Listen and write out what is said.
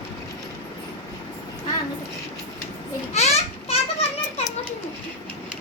ആ, അങ്ങോട്ട്. ആ, താത്ത പറഞ്ഞെടുത്ത് അങ്ങോട്ട്.